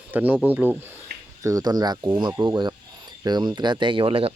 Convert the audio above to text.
ต้นนู้นเพิ่งปลูก ซื้อต้นรากูมาปลูกไว้ครับ เริ่มก็แตกยอดแล้วครับ